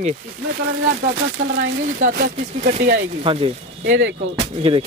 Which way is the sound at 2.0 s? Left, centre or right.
Right.